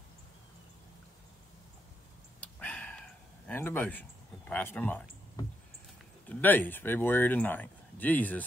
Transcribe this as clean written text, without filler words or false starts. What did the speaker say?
And devotion with Pastor Mike. Today's February the 9th. Jesus